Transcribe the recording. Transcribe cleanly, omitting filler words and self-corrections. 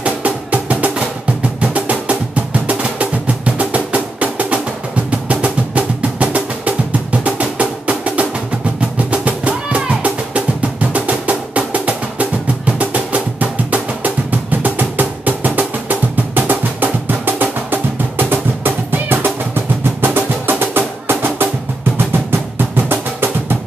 (no speech)